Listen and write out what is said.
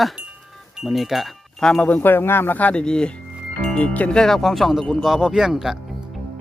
มื้อนี้กะพามาเบิ่งควายงามๆราคาดีๆ อีกเช่นเคยครับของช่องตระกูลกอพอเพียงกะ